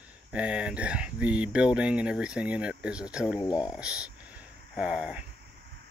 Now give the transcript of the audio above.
And the building and everything in it is a total loss.